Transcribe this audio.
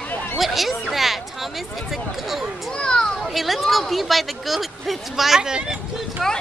What is that, Thomas? It's a goat. Hey, let's go be by the goat that's by the...